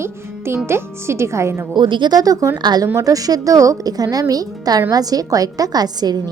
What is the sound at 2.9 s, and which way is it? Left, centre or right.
A woman's voice, right.